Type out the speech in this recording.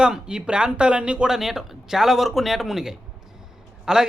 ఈ ప్రాంతాలన్నీ కూడా చాలా వరకు నీట మునిగాయి. అలాగే.